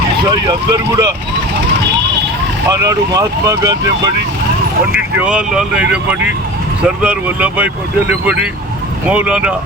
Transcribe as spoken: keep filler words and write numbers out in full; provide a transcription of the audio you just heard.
ఇసాయి అందరూ కూడా ఆనాడు మహాత్మా గాంధీ వెంబడి, పండిట్ జవహర్లాల్ నెహ్రూ వెంబడి, సర్దార్ వల్లభాయ్ పటేల్ వెంబడి, మౌలానా.